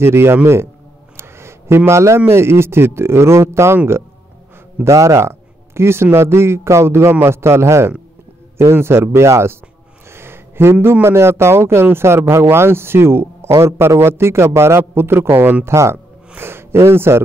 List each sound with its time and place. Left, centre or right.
0.0 s a man's voice: right
1.1 s a sound: right
1.9 s a man's voice: right